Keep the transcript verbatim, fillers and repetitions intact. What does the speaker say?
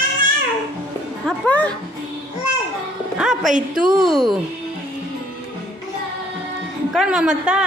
Apa? Apa itu? Kan Mama tak.